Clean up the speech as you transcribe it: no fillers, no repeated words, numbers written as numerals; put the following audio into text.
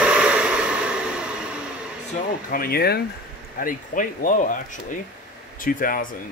So coming in at a quite low, actually, 2,000.